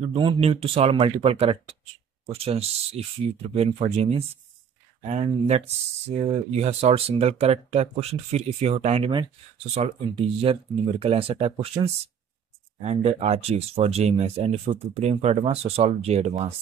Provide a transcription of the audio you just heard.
You don't need to solve multiple correct questions if you preparing for JEE Mains. And let's you have solved single correct type question. If you have time remained, so solve integer numerical answer type questions and archives for JEE Mains. And if you're preparing for advanced, so solve JEE Advanced.